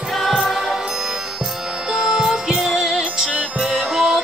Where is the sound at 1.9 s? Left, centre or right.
Centre.